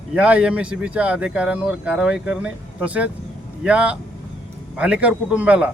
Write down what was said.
या MSEBच्या अधिकाऱ्यांवर कारवाई करणे, तसेच या भालेकर कुटुंबाला.